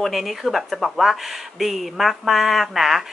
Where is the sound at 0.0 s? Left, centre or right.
Centre.